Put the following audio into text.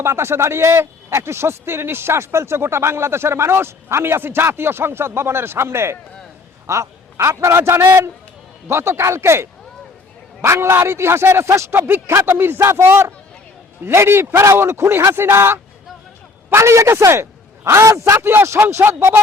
বাতাসে দাঁড়িয়ে একটি স্বস্তির নিঃশ্বাস ফেলছে গোটা বাংলাদেশের মানুষ। আমি আছি জাতীয় সংসদ ভবনের সামনে। আপনারা জানেন, গতকালকে বাংলার ইতিহাসের শ্রেষ্ঠ বিখ্যাত মীরজাফর লেডি ফেরাউন খুনি হাসিনা পালিয়ে গেছে। আজ জাতীয় সংসদ ভবন।